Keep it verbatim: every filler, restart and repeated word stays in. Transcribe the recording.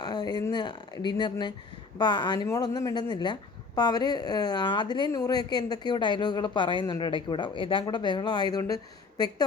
ഇന്ന് ഡിന്നറിന്? അപ്പോൾ അനുമോളൊന്നും മിണ്ടുന്നില്ല. അപ്പോൾ അവർ ആദിലേയും നൂറയൊക്കെ എന്തൊക്കെയോ ഡയലോഗുകൾ പറയുന്നുണ്ട് ഇടയ്ക്കൂടെ. എല്ലാം കൂടെ ബഹളം ആയതുകൊണ്ട് വ്യക്തം.